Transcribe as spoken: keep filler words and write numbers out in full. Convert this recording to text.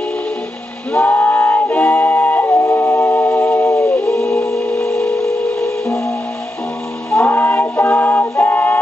My baby. I thought that.